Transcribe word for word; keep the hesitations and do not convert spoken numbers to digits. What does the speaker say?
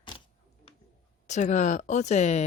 제가 어제